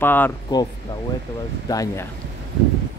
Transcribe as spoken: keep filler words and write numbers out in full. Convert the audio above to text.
Парковка у этого здания.